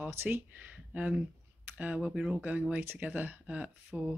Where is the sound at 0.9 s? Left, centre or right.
Centre.